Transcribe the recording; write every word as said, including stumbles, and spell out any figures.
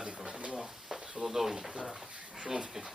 Солодовник. Шумський.